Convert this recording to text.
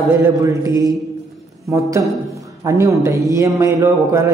Availability మొత్తం అన్నీ ఉంటాయి. ఈఎంఐలో ఒకవేళ.